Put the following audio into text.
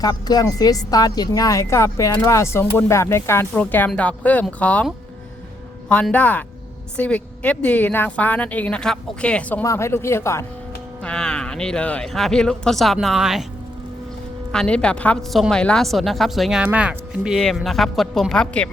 ครับเครื่องฟิตสตาร์ทติดง่ายก็เป็นอันว่าสมบูรณ์แบบในการโปรแกรมดอกเพิ่มของ Honda Civic FD นางฟ้านั่นเองนะครับ โอเค ส่งมาให้ลูกพี่ก่อน นี่เลยหาพี่ทดสอบหน่อย อันนี้แบบพับทรงใหม่ล่าสุดนะครับ สวยงามมากเป็น BM นะครับ กดปุ่มพับเก็บ